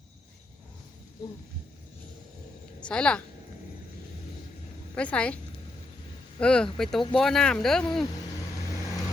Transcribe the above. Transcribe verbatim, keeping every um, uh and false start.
ใส่ล่ะ ไปใส่ เออ ไปตกบ่อน้ำเด้อมึง